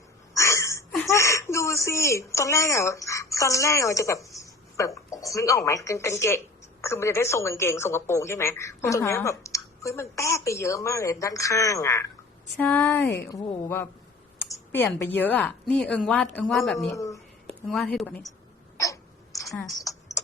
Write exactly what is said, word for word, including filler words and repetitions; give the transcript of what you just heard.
ดูสิตอนแรกอะตอนแรกอะมันจะแบบแบบนึกออกไหมกางกางเกงคือมันจะได้ทรงกางเกงทรงกระโปรงใช่ไหมพอตรงเนี้ยแบบเฮ้ยมันแป๊บไปเยอะมากเลยด้านข้างอะ ใช่โอ้โหแบบเปลี่ยนไปเยอะอ่ะ นี่เอิงวาดเอิงวาดแบบนี้ เอิงวาดให้ดูแบบนี้ อ่ะ